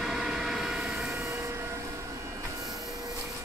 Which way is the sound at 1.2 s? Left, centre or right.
Right.